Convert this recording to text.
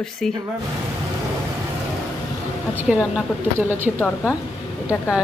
আজকে রান্না করতে চলেছি তরকা। এটা।